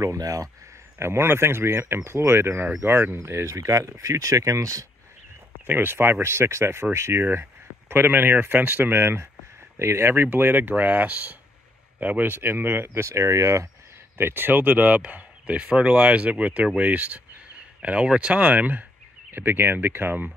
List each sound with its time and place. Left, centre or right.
0.0 s speech: right
0.9 s speech: right
3.2 s speech: right
5.7 s speech: right
14.1 s speech: right